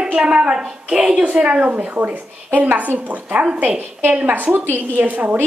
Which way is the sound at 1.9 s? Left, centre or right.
Right.